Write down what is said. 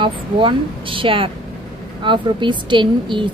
Of one share of ₹10 each.